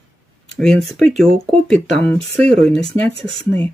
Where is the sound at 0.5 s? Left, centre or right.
Centre.